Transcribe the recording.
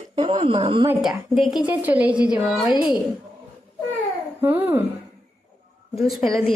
আমার মাম্মাটা দেখি যে চলে এসেছে বাবা রে। দুষ ফেলে দিয়ে।